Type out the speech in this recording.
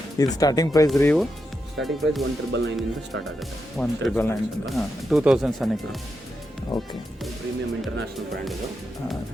ಇದು starting price ರೀ ಇವು? ಸ್ಟಾರ್ಟಿಂಗ್ ಪ್ರೈಸ್ 1999ಇಂದ ಸ್ಟಾರ್ಟ್ ಆಗುತ್ತೆ. 1999, ಹಾಂ, 2000 ಸನಿಕ, okay. Premium international brand ಇದು. ಹಾಂ.